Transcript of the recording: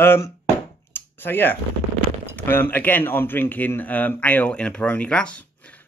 So yeah, again, I'm drinking ale in a Peroni glass.